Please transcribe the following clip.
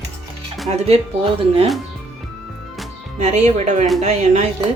அதுவே போதுங்க. நிறைய விட வேண்டாம், ஏன்னா இது.